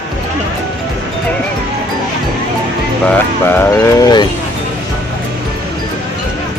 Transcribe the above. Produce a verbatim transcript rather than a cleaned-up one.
ป๋าป๋าเอ้ย